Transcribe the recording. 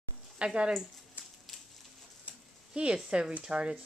I gotta... He is so retarded.